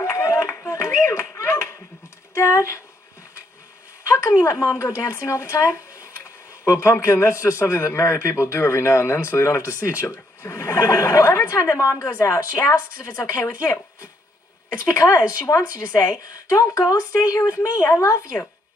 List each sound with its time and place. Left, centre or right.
0.1 s a sound: left
4.1 s a man's voice: left
15.4 s a woman's voice: left